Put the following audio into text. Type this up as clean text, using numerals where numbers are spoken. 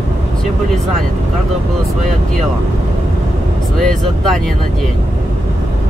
Все были заняты, у каждого было свое дело, свои задания на день.